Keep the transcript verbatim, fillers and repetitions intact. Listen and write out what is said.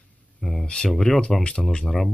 Все врет вам, что нужно работать.